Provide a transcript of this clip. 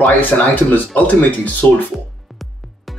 Price an item is ultimately sold for.